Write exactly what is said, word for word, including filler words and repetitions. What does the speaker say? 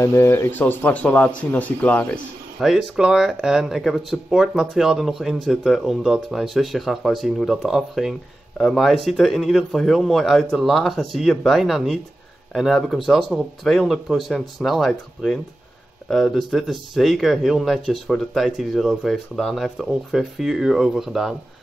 En uh, ik zal straks wel laten zien als hij klaar is. Hij is klaar en ik heb het supportmateriaal er nog in zitten, omdat mijn zusje graag wou zien hoe dat eraf ging. Uh, maar hij ziet er in ieder geval heel mooi uit. De lagen zie je bijna niet. En dan heb ik hem zelfs nog op tweehonderd procent snelheid geprint. Uh, dus dit is zeker heel netjes voor de tijd die hij erover heeft gedaan. Hij heeft er ongeveer vier uur over gedaan.